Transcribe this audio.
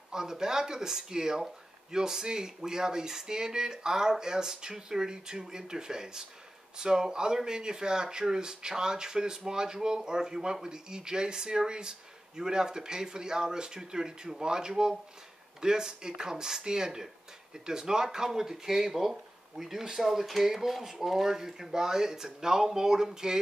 On the back of the scale, you'll see we have a standard RS-232 interface. So other manufacturers charge for this module, or if you went with the EJ series, you would have to pay for the RS-232 module. This, it comes standard. It does not come with the cable. We do sell the cables, or you can buy it. It's a null modem cable.